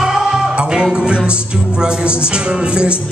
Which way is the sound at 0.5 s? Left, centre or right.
Right.